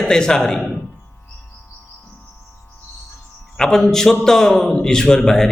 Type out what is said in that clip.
तैसा हरी. आपण शोधतो ईश्वर बाहेर.